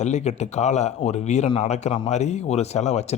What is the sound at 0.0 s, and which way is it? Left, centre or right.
Speech, left.